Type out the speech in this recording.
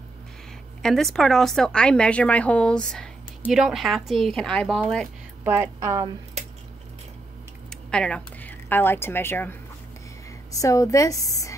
And this part also, I measure my holes. You don't have to, you can eyeball it, but I don't know. I like to measure them. So this